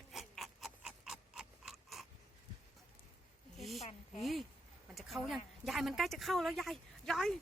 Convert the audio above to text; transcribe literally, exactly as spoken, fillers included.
ฟัน นี่มันจะเข้ายัง ยายมันใกล้จะเข้าแล้วยาย ยาย